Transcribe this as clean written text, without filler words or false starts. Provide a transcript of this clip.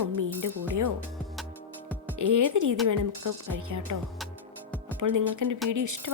മീനിന്റെ കൂടെയോ ഏത് രീതി വേണം നമുക്ക് കഴിക്കാം കേട്ടോ. അപ്പോൾ നിങ്ങൾക്കെന്റെ വീഡിയോ ഇഷ്ടം.